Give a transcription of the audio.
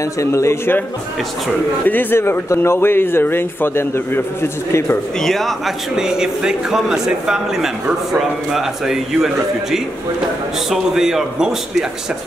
In Malaysia. It's true. It is the Norway is arranged for them, the refugees people. Yeah, actually, if they come as a family member from as a UN refugee, so they are mostly accepted.